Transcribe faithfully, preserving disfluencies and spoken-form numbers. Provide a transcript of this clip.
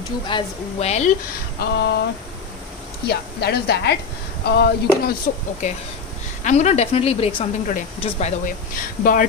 YouTube as well. Uh, yeah, that is that. Uh, you can also, okay, I'm gonna definitely break something today, just by the way. But